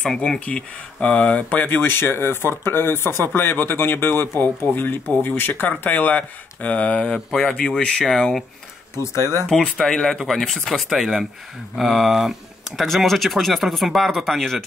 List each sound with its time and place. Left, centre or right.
0.0 s speech: centre
8.9 s speech: left
9.5 s speech: centre